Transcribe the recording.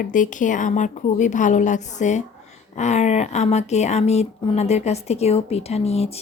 দেখে আমার খুবই ভালো লাগছে। আর আমি ওনাদের কাছ থেকেও পিঠা নিয়েছি।